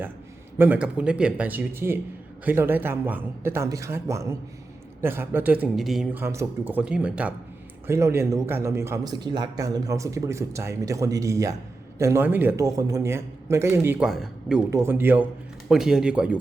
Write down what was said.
มันเหมือนกับคุณได้เปลี่ยนแปลงชีวิตที่เฮ้ยเราได้ตามหวังได้ตามที่คาดหวัง นะครับเราเจอสิ่งดีๆมีความสุขอยู่กับคนที่เหมือนกับเฮ้ยเราเรียนรู้กันเรามีความรู้สึกที่รักกันเรามีความรู้สึกที่บริสุทธิ์ใจมีแต่คนดีๆอ่ะอย่างน้อยไม่เหลือตัวคนคนนี้มันก็ยังดีกว่าอยู่ตัวคนเดียวบางทียังดีกว่าอยู่